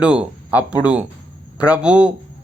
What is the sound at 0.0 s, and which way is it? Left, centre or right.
Speech, centre.